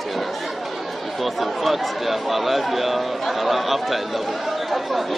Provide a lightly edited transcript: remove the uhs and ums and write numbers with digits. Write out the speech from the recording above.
Because in fact they have arrived here around after 11.